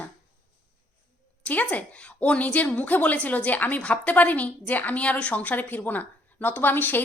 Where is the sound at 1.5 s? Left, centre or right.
Left.